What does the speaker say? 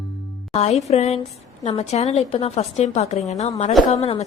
hi friends, நம்ம சேனலை இப்போ தான் ஃபஸ்ட் டைம் பார்க்குறீங்கன்னா மறக்காமல் நம்ம